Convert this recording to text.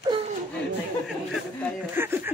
Tayo.